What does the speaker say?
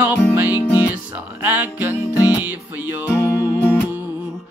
Op my knieë sal ek intree vir jou.